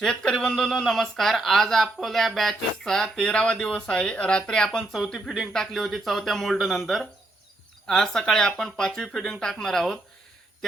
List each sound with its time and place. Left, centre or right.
0.0 s speech: centre